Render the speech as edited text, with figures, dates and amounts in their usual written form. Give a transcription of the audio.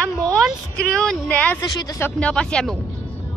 Monstrių, nes aš jų tiesiog nepasiėmiau.